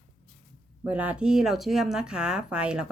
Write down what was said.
เวลาที่เราเชื่อมนะคะ ไฟเรา